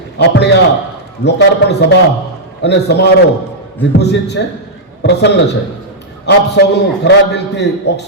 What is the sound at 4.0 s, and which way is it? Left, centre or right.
A man's voice, left.